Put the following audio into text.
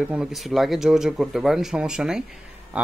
কোনো কিছু লাগে যোগাযোগ করতে পারেন, সমস্যা নেই।